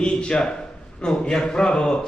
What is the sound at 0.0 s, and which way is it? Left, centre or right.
A man's voice, left.